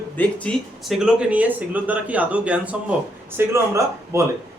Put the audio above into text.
দেখছি সেগুলোকে নিয়ে, সেগুলোর দ্বারা কি আদৌ জ্ঞান সম্ভব, সেগুলো আমরা বলে।